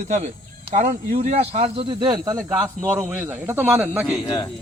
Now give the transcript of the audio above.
দিতে হবে, কারণ ইউরিয়া সার যদি দেন তাহলে গাছ নরম হয়ে যায়, এটা তো মানেন নাকি? হ্যাঁ।